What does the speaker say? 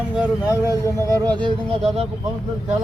గారు, నాగరాజు అన్న గారు, అదేవిధంగా దాదాపు కౌన్సిలర్ చాలా.